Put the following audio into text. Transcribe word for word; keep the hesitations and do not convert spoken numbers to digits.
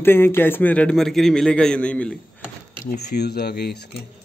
देखते हैं क्या इसमें रेड मर्करी मिलेगा या नहीं मिलेगा। ये फ्यूज़ आ गई इसके।